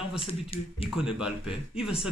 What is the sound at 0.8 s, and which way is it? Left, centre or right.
A man's voice, centre.